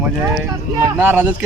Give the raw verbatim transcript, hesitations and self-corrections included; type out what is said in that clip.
म्हणजे नाराजच.